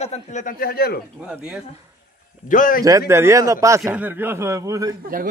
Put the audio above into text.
Le tanteas el hielo? Unas 10. Yo de 25 de 10 no pasa. Qué nervioso me puse.